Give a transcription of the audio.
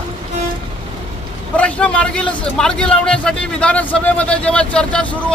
प्रश्न मार्गी लावण्यासाठी विधानसभेमध्ये जेव्हा चर्चा सुरू.